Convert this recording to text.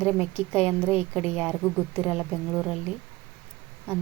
ಅಂದರೆ ಮೆಕ್ಕಿಕಾಯಿ ಅಂದರೆ ಈ ಕಡೆ ಯಾರಿಗೂ ಗೊತ್ತಿರಲ್ಲ ಬೆಂಗಳೂರಲ್ಲಿ.